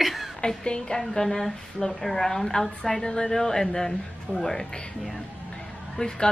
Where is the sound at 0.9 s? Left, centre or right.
Centre.